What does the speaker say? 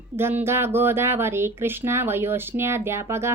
Ganga Godavari Krishna వయోష్ణ్యద్యాపగా.